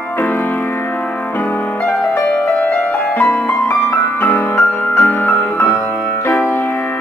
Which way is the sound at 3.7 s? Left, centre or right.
Left.